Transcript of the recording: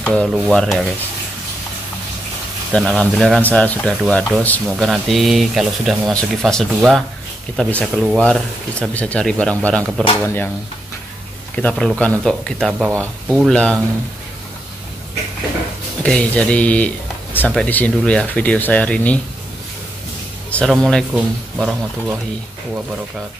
Keluar ya guys. Dan alhamdulillah kan saya sudah 2 dos. Semoga nanti kalau sudah memasuki fase 2 kita bisa keluar, kita bisa cari barang-barang keperluan yang kita perlukan untuk kita bawa pulang. Oke, jadi sampai di sini dulu ya video saya hari ini. Assalamualaikum warahmatullahi wabarakatuh.